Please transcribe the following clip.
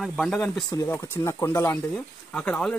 మనకి బండ కనిపిస్తుంది కదా, ఒక చిన్న కొండ లాంటిది. అక్కడ ఆల్రెడీ.